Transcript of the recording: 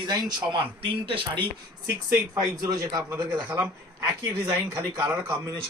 Design সমান, তিনটে শাড়ি 6850 যেটা আপনাদেরকে দেখালাম, একই ডিজাইন, খালি কালার কম্বিনেশন।